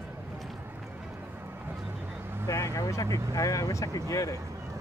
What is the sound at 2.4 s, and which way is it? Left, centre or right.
Speech, left.